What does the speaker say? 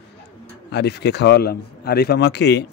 আরিফকে খাওয়ালাম। আরিফ আমাকে।